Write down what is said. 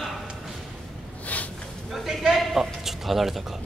あ、ちょっと離れたか。